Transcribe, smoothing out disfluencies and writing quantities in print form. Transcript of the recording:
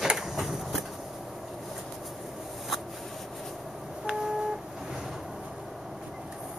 (no speech)